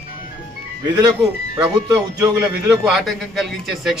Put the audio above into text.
విధులకు, ప్రభుత్వ ఉద్యోగుల విధులకు ఆటంకం కలిగించే సెక్షన్.